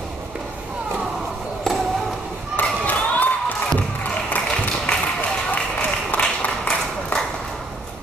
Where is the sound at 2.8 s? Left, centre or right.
Left.